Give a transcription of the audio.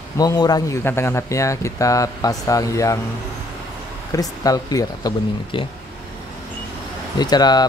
Mengurangi kegantengan HP-nya, kita pasang yang crystal clear atau bening, oke. Ini cara